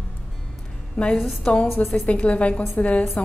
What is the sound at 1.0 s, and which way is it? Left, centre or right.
A woman's voice, centre.